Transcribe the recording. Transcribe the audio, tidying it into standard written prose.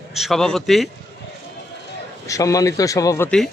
সভাপতি, সম্মানিত সভাপতি।